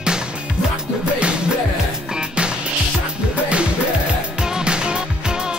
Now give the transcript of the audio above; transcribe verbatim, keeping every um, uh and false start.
Rock me, baby. Shock me, baby.